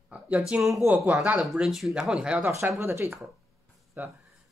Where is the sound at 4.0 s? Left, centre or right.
Right.